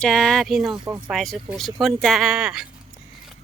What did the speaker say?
จ้าพี่น้องปองปายสุขุสุคนจ้า